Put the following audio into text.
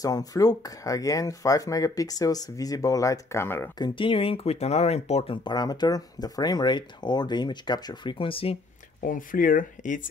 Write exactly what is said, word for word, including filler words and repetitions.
On Fluke, again five megapixels visible light camera. Continuing with another important parameter, the frame rate or the image capture frequency. On FLIR it's